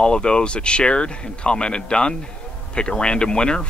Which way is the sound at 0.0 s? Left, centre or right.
Left.